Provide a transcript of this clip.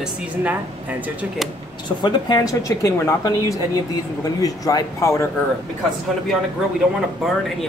Season that pan-seared chicken. So for the pan-seared chicken, we're not going to use any of these. We're going to use dry powder herb because it's going to be on the grill. We don't want to burn any